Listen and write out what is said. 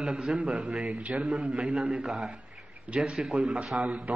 Luxembourg ने, एक German महिला ने कहा है, जैसे कोई मसाल।